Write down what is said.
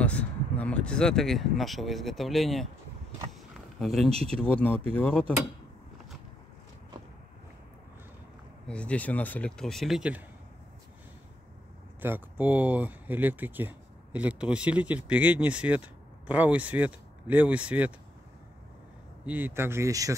У нас на амортизаторе нашего изготовления ограничитель водного переворота. Здесь у нас электроусилитель. Так, по электрике электроусилитель, передний свет, правый свет, левый свет. И также есть еще